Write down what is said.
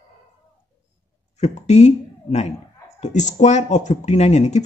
59, तो square of 59 यानी कि।